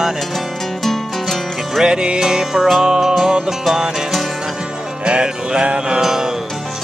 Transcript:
Get ready for all the fun in Atlanta.